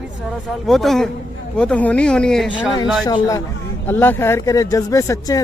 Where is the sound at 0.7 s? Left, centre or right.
Centre.